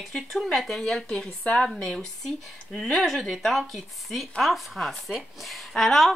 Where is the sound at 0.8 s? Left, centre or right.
Centre.